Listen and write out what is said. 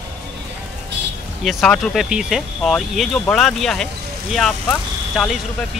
ये 60 रुपये पीस है। और ये जो बड़ा दिया है ये आपका 40 रुपये पीस।